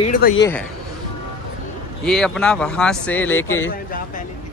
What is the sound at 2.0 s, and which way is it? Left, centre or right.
Speech, centre.